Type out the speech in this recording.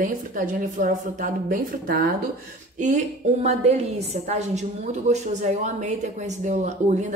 Bem frutadinho, ele é floral frutado, bem frutado. E uma delícia, tá, gente? Muito gostoso. Aí eu amei ter conhecido o Linda.